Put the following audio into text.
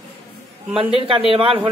मंदिर का निर्माण होने।